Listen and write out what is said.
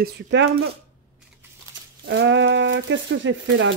Superbe. Qu'est-ce que j'ai fait là?